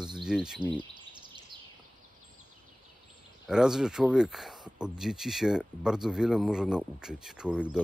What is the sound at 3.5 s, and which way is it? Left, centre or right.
Speech, centre.